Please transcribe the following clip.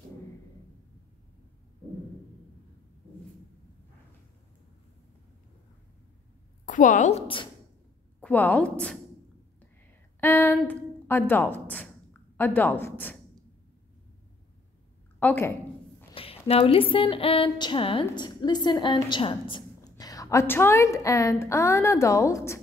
Quilt, quilt, and adult, adult. Okay, now listen and chant, listen and chant. A child and an adult.